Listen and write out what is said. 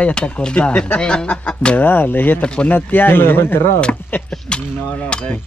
Ya te acordás. ¿Verdad? Le dijiste, ponete ahí. ¿Quién lo dejó enterrado? No, no sé.